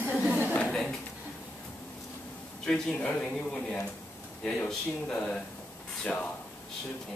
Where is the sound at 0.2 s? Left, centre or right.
Centre.